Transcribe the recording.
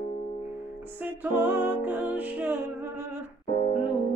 C'est toi que je veux louer.